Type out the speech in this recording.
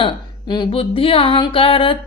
बुद्धि अहंकार।